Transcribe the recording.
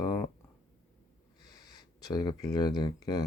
저희가 빌려야 될 게.